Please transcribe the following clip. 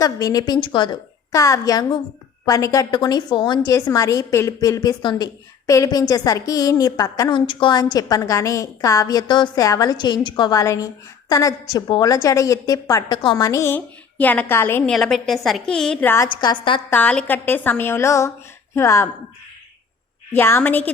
వినిపించుకోదు. కావ్యంగు పనిగట్టుకుని ఫోన్ చేసి మరీ పిలిపిస్తుంది. పిలిపించేసరికి నీ పక్కన ఉంచుకో అని చెప్పాను కానీ కావ్యతో సేవలు చేయించుకోవాలని తన పూల జడ ఎత్తి పట్టుకోమని వెనకాలే నిలబెట్టేసరికి రాజ్ కాస్త తాళి కట్టే సమయంలో యామినికి.